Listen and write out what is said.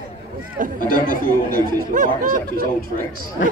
I don't know if you all noticed, but Martin's up to his old tricks.